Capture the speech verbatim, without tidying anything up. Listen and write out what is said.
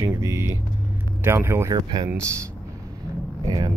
The downhill hairpins and